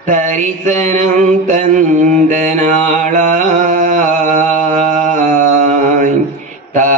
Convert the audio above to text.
தரிசனம் தந்த நாளாய்.